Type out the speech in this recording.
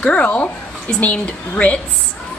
Girl is named Ritz.